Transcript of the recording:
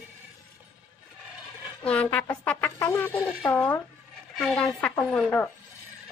Yan, tapos tatakpan natin ito hanggang sa kumulo.